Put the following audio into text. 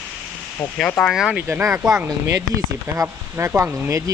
6 แถวตาง้าวนี่จะหน้ากว้าง1เมตร20นะครับ หน้ากว้าง1เมตร